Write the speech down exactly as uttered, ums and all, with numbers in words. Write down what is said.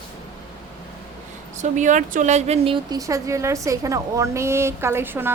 So viewer, চলে আসবেন new Tisha jewellers, এখানে অনেক কালেকশন।